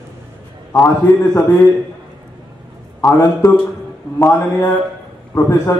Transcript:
आसीन सभी आगंतुक माननीय प्रोफेसर।